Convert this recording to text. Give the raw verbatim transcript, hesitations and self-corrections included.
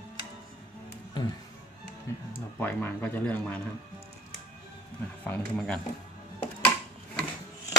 เราปล่อยมาก็จะเลื่อนออกมานะครับ ฝั่งนี้ก็เหมือนกัน